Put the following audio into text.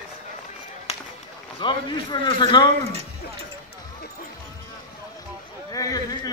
Så har vi Nysvømmer Klong. Meget hyggelig.